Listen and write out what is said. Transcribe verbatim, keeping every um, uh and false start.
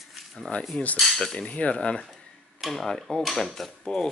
And I insert that in here, and then I open that bolt.